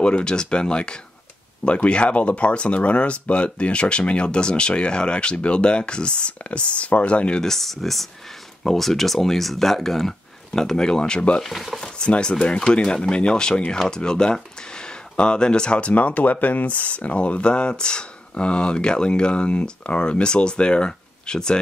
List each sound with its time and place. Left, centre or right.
0.0 s speech: centre
7.4 s speech: centre
11.4 s speech: centre
11.8 s speech: centre
15.9 s speech: left; by 21.5 s centre